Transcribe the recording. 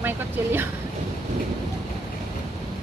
Main kecil ya.